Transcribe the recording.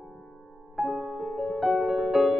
(no speech)